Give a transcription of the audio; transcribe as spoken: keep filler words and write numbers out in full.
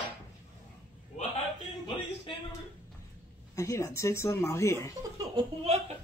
What happened? What are you saying over He done took something out here. What?